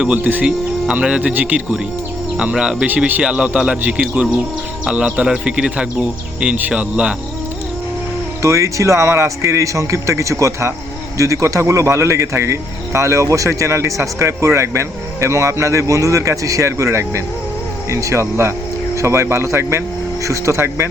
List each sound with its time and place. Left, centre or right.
0.0 s speech: centre
0.4 s speech: centre
2.8 s speech: right
8.4 s speech: right